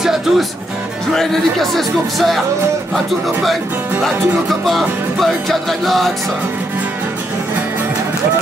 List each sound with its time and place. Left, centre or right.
0.0 s speech: centre
5.2 s speech: centre